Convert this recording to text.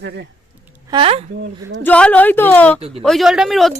হ্যাঁ জল ওই তো, ওই জলটা আমি রোদ।